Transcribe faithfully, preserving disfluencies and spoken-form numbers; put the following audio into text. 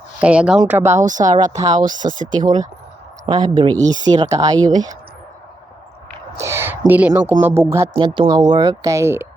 Kay agahong trabaho sa Rathaus sa City Hall. Ah, very easy ra kaayo eh. Dili man ko mabughat ngadto nga work kay.